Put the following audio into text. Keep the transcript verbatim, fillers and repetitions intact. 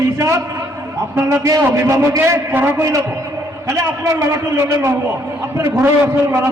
হিচাপ আপোনালোকে অভিভাৱকে কৰাকৈ ল'ব। খালি আপোনাৰ ল'ৰাটো ল'লে নহ'ব, আপোনাৰ ঘৰৰ ওচৰৰ ল'ৰা।